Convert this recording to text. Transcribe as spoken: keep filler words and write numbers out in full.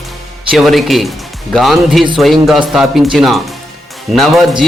చివరికి గాంధీ స్వయంగా స్థాపించిన నవజీ.